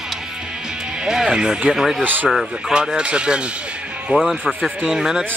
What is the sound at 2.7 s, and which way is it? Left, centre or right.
Speech, centre.